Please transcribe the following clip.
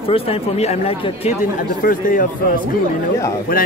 First time for me, I'm like a kid at the first day of school, you know? Yeah. When I